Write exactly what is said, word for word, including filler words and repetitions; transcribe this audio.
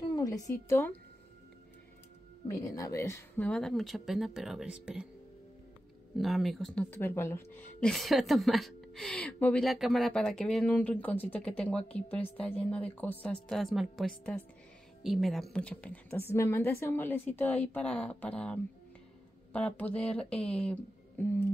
Un molecito. Miren, a ver, me va a dar mucha pena, pero a ver, esperen. No, amigos, no tuve el valor. Les iba a tomar. Moví la cámara para que vean un rinconcito que tengo aquí, pero está lleno de cosas todas mal puestas y me da mucha pena. Entonces me mandé a hacer un molecito ahí para, para, para poder eh,